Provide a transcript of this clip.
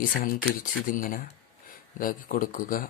ഈ സാധനം തിരിച്ച് ഇതിങ്ങനെ ഇതാക്കി കൊടുക്കുക.